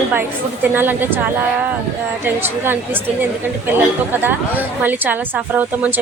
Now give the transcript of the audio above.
బయట ఫుడ్ తినాలంటే చాలా టెన్షన్గా అనిపిస్తుంది, ఎందుకంటే పిల్లలతో కదా, మళ్ళీ చాలా సఫర్ అవుతామని.